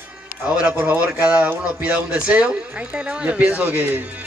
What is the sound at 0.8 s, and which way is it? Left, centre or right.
Speech, right.